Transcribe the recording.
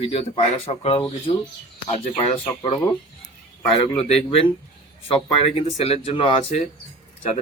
ভিডিওতে পায়রা শখ করাবো কিছু, আর যে পায়রা শখ করাবো পায়রাগুলো দেখবেন। সব পায়রা কিন্তু সেলের জন্য আছে। যাদের।